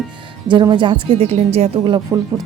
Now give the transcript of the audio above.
যেরকম যে আজকে দেখলেন যে এতগুলো ফুল।